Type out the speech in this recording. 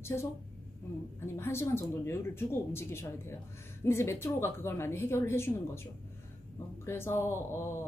최소? 아니면 1시간 정도 여유를 두고 움직이셔야 돼요. 근데 이제 메트로가 그걸 많이 해결을 해주는 거죠. 그래서